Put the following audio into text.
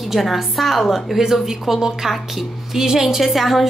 Na sala, eu resolvi colocar aqui. E, gente, esse arranjo